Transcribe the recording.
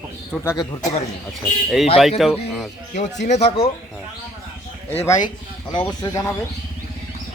চোরটাকে ধরতে পারিনি। আচ্ছা, এই বাইকটাও যদি কেউ চিনে থাকো এই বাইক, তাহলে অবশ্যই জানাবে।